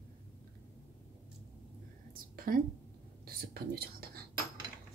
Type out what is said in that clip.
한 스푼, 두 스푼 요 정도만.